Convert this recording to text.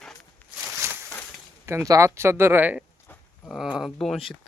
त्यांचा आजचा दर आहे 200.